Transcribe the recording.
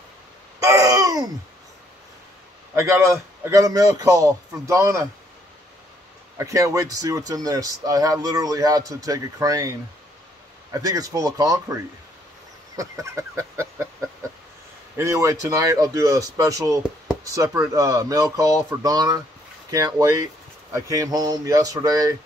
Boom! I got a mail call from Donna. I can't wait to see what's in this. I had literally had to take a crane. I think it's full of concrete. Anyway, tonight I'll do a special separate mail call for Donna. Can't wait. I came home yesterday.